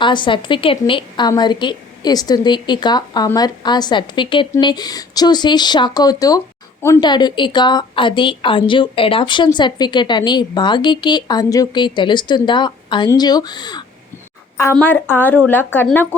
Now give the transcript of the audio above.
ఆ సర్టిఫికెట్ని అమర్కి ఇస్తుంది. ఇక అమర్ ఆ సర్టిఫికెట్ని చూసి షాక్ అవుతూ ఉంటాడు. ఇక అది అంజు అడాప్షన్ సర్టిఫికెట్ అని బాగీకి అంజుకి తెలుస్తుందా? అంజు అమర్ ఆరుల కన్న.